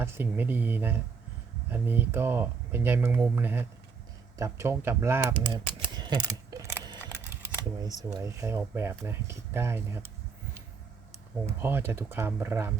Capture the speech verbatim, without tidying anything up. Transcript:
สิ่งไม่ดีนะฮะ อันนี้ก็เป็นใยแมงมุมนะฮะ จับโชคจับลาบนะครับ สวยสวยใครออกแบบนะ คิดได้นะครับ องค์พ่อจตุคามราม